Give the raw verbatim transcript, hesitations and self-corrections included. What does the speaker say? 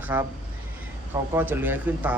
ครับ เขาก็จะเลื้อยขึ้นตาม